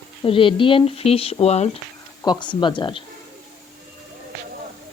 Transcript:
Radiant fish world, Cox's Bazar.